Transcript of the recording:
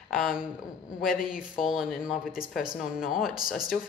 Whether you've fallen in love with this person or not, I still feel